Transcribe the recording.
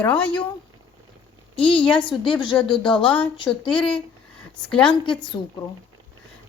І я сюди вже додала 4 склянки цукру.